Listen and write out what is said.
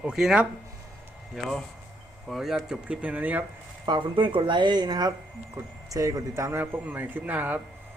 โอเคนะครับ เดี๋ยว ขออนุญาตจบคลิปเพียงเท่านี้ครับ ฝากเพื่อนๆกดไลค์นะครับ กดแชร์กดติดตามนะครับพบกันใหม่คลิปหน้าครับ